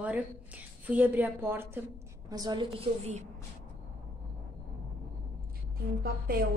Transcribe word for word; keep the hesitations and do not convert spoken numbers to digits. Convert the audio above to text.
Fui abrir a porta, mas olha o que que eu vi. Tem um papel.